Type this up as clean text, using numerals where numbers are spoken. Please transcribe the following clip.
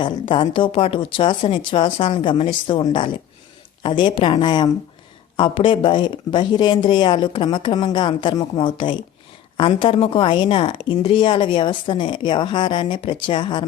దాంతోపాటు ఉచ్ఛ్వాస నిశ్వాసాలను గమనిస్తూ ఉండాలి. అదే ప్రాణాయామం. అప్పుడే బహిరేంద్రియాలు క్రమక్రమంగా అంతర్ముఖం అవుతాయి. అంతర్ముఖం అయిన ఇంద్రియాల వ్యవహారాన్నే ప్రత్యాహారం.